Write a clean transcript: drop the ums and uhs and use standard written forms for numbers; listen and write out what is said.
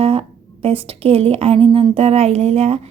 Paste केली आणि नंतर राहिलेल्या.